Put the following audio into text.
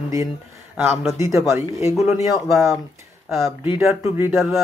দিন আমরা দিতে পারি, এগুলো নিয়ে বা breeder two breeder.